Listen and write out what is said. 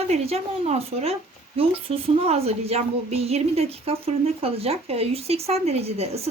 Vereceğim. Ondan sonra yoğurt sosunu hazırlayacağım. Bu bir 20 dakika fırında kalacak. 180 derecede.